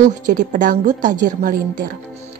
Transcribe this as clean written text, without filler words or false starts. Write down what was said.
Jadi pedangdut tajir melintir.